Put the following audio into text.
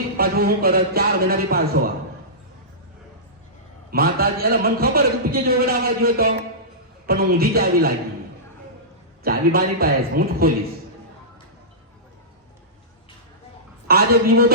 પાછું હું કરે 4 મહિનાથી પાછો આવે માતાજી. એટલે મને ખબર હતી બીજે જોવડાવવા ગયો તો, પણ ઊંધી ચાવી લાગી. ચાવી મારી પાસે છે, હું જ ખોલીશ. આજે દીવો.